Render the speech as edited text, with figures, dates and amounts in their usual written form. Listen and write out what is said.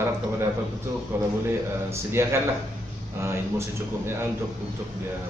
Harap kepada apa itu, kalau boleh sediakanlah ilmu secukupnya untuk dia.